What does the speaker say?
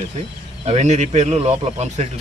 అవన్నీ రిపేర్లు, లోపల పంప్ సెట్లు.